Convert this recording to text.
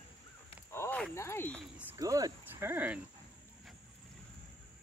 Oh, nice. Good turn.